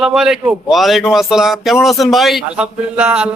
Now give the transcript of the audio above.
আসসালামু আলাইকুম। ওয়ালাইকুম আসসালাম, কেমন আছেন ভাই? আলহামদুলিল্লাহ।